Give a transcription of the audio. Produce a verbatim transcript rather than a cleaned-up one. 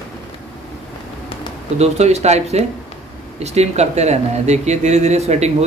तो दोस्तों इस टाइप से स्टीम करते रहना है। देखिए धीरे धीरे स्वेटिंग हो।